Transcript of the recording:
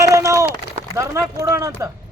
ನಾವು ಧರ್ನಾ ಕೊಡೋಣ ಅಂತ.